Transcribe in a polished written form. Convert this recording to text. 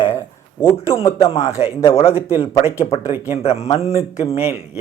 ஒட்டுமொத்தமாக இந்த உலகத்தில் படைக்கப்பட்டிருக்கின்ற மண்ணுக்கு மேல்.